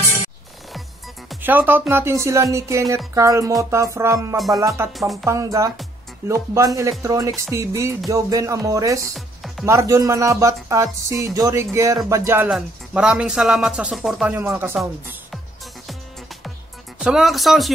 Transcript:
Shoutout natin sila ni Kenneth Carl Mota from Mabalacat, Pampanga, Lukban Electronics TV, Joven Amores, Marjon Manabat at si Joriger Bajalan. Maraming salamat sa suporta nyo mga kasounds. So mga kasounds,